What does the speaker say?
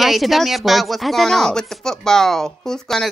Tell me about what's going on with the football. Who's going to